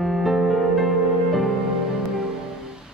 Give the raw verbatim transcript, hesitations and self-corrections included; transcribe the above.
(no speech)